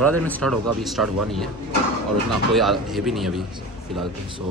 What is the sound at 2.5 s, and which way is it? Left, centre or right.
Speech, centre.